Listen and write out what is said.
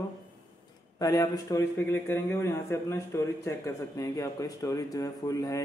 पहले आप स्टोरेज पे क्लिक करेंगे और यहाँ से अपना स्टोरेज चेक कर सकते हैं कि आपका स्टोरेज जो है फुल है।